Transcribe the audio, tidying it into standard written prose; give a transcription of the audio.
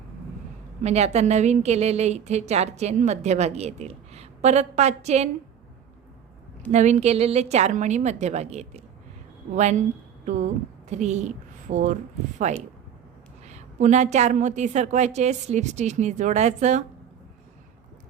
म्हणजे आता नवीन केलेले इथे चार चेन मध्यभागी येतील. परत पाच चेन, नवीन केलेले चार मणी मध्यभागी येतील. 1, 2, 3, 4, 5. पुन्हा चार मोती सरकवायचे, स्लिप स्टिचनी जोडायचं.